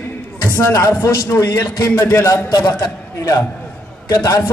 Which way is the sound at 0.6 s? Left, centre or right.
Left.